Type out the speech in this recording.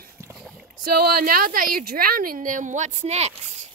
So now that you're drowning them, what's next?